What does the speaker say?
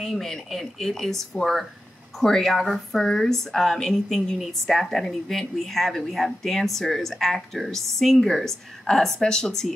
And it is for choreographers. Anything you need staffed at an event, we have it. We have dancers, actors, singers, specialty.